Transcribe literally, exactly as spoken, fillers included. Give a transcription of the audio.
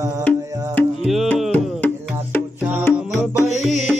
आया। जियो। तो शाम पई।